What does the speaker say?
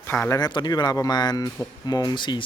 ผ่านแล้วนะครับ ตอนนี้เป็นเวลาประมาณ6โมง